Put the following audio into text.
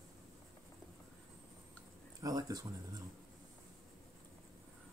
I like this one in the middle.